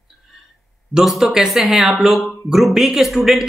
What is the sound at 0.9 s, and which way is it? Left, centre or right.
Speech, centre.